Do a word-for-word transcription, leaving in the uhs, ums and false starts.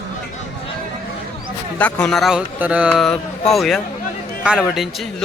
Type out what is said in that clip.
दाखवणार आहोत. तर अ, पाहूया कालवडींची.